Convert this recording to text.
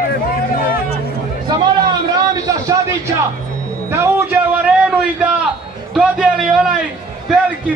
Zamoljavam Ramiza Šadića da uđe u arenu i da dodijeli onaj veliki.